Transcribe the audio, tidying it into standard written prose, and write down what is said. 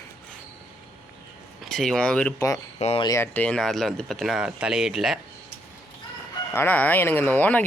சரி, உன் விருப்பம், உன் விளையாட்டு, நான் அதில் வந்து பார்த்தீங்கன்னா தலையிடல. ஆனால் எனக்கு இந்த ஓனா.